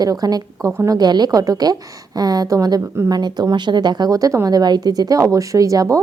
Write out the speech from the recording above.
ওখানে কখনো গেলে কটকে তোমাদের মানে তোমার সাথে দেখা করতে তোমাদের বাড়িতে যেতে অবশ্যই যাব।